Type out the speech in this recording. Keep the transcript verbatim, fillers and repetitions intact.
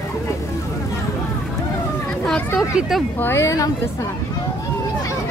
তো কি তো ভয়ে নামতেছে না।